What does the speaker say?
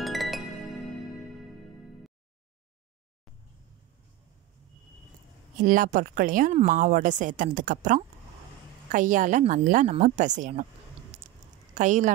எல்லா பொருட்களையும் மாவோடு சேர்த்தனதுக்கப்புறம் கையால் நல்லா நம்ம பிசையணும். கையில்.